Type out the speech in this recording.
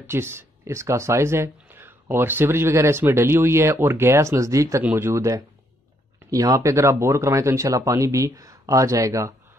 25 इसका साइज़ है और सीवरेज वगैरह इसमें डली हुई है और गैस नज़दीक तक मौजूद है। यहाँ पे अगर आप बोर करवाएं तो इंशाल्लाह पानी भी आ जाएगा।